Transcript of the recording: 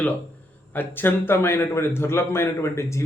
అత్యంతమైనటువంటి దుర్లభమైనటువంటి.